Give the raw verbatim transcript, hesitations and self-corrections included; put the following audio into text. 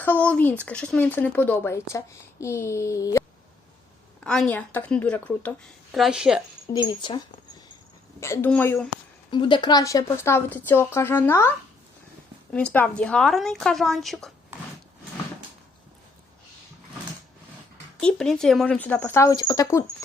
Хеллоуінське, щось мені це не подобається. І. А, ні, так не дуже круто. Краще, дивіться. Я думаю, буде краще поставити цього кажана. Він справді гарний кажанчик. І, в принципі, можемо сюди поставити отаку.